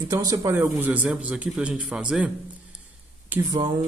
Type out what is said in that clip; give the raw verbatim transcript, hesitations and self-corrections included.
Então eu separei alguns exemplos aqui para a gente fazer que vão.